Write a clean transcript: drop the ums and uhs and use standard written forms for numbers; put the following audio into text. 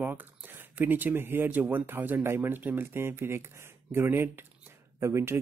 Box, फिर नीचे में हेयर जो 1000 डायमंड्स में मिलते हैं, फिर एक grenade, the winter.